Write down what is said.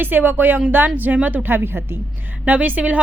સેવકોએ અંગદાન જહેમત ઉઠાવી હતી. નવી સિવિલ.